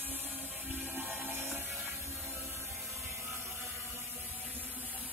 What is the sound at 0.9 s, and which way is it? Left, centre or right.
Music, right.